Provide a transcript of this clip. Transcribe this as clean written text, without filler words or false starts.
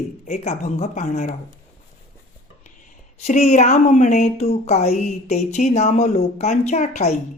एक अभंग पाहणार आहोत. श्रीराम म्हणे तू काई, तेची नाम लोकांच्या ठाई.